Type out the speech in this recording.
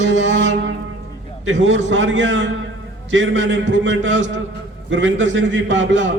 تے ہور ساریاں، chairman improvement trust Gurvinder Singh ji Pabla.